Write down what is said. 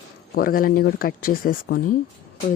కూరగాయలన్నీ కూడా కట్ చేసేసుకొని పొయ్యి.